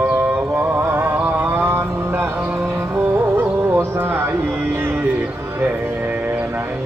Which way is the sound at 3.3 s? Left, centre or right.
Right.